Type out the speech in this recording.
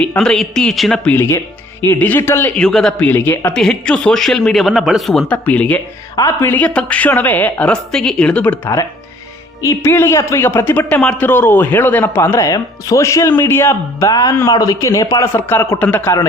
ಅಂದ್ರೆ ಇತ್ತೀಚಿನ ಪೀಳಿಗೆ, ಈ ಡಿಜಿಟಲ್ ಯುಗದ ಪೀಳಿಗೆ, ಅತಿ ಹೆಚ್ಚು ಸೋಷಿಯಲ್ ಮೀಡಿಯಾವನ್ನು ಬಳಸುವಂತ ಪೀಳಿಗೆ, ಆ ಪೀಳಿಗೆ ತಕ್ಷಣವೇ ರಸ್ತೆಗೆ ಇಳಿದು ಬಿಡ್ತಾರೆ. ಈ ಪೀಳಿಗೆ ಅಥವಾ ಈಗ ಪ್ರತಿಭಟನೆ ಮಾಡ್ತಿರೋರು ಹೇಳೋದೇನಪ್ಪಾ ಅಂದ್ರೆ, social media ban ಮಾಡೋದಕ್ಕೆ ನೇಪಾಳ ಸರ್ಕಾರ ಕೊಟ್ಟಂತ ಕಾರಣ.